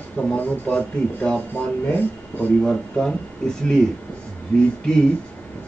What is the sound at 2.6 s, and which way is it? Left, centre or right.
Speech, centre.